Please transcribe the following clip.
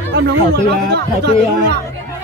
Thaum twg